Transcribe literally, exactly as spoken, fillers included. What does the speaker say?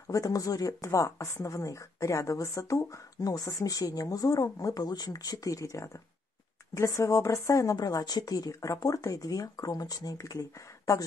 В этом узоре два основных ряда в высоту, но со смещением узора мы получим четыре ряда. Для своего образца я набрала четыре раппорта и две кромочные петли. Также